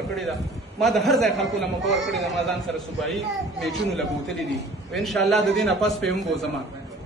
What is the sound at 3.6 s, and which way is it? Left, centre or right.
A man's voice, centre.